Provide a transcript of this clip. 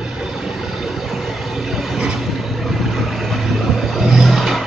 (no speech)